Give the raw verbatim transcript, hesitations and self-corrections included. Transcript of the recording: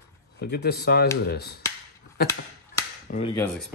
Look at the size of this. What do you guys expect?